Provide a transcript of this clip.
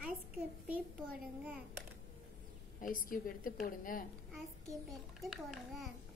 Ice cube போடுங்க. Ice cube எடுத்து போடுங்க. ஐஸ் கியூப் எடுத்து போடுங்க.